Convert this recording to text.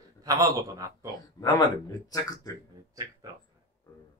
卵と納豆。生でめっちゃ食ってる。めっちゃ食ってますね。うん。